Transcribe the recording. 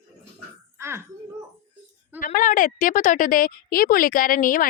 നമ്മളവിടെ എത്തിയപ്പോൾ തൊട്ടതേ ഈ പുള്ളിക്കാരൻ ഈ.